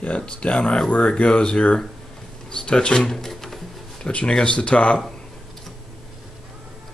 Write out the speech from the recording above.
Yeah, it's down right where it goes here. It's touching against the top.